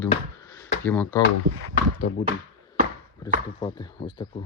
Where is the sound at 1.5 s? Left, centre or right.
Right.